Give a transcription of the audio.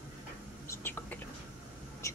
Chico.